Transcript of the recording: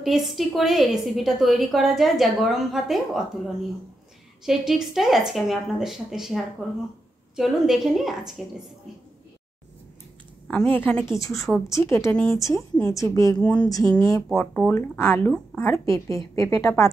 Tasty করে এই রেসিপিটা তৈরি করা যায়, যা গরম ভাতে অতুলনীয়। সেই ট্রিক্সটাই আজকে আমি আপনাদের সাথে শেয়ার করব। চলুন দেখে নিই আজকের রেসিপি। আমি এখানে কিছু সবজি কেটে নিয়েছি। বেগুন, ঝিঙে, পটল, আলু আর পেঁপে। পেঁপেটা।